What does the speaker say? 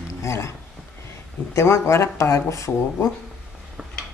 Vai lá. Então, agora apago o fogo.